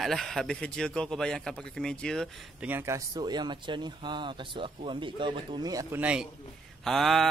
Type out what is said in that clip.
Lah habis kerja kau bayangkan pakai kemeja dengan kasut yang macam ni. Ha, kasut aku ambil kau bertumit, aku naik. Ha.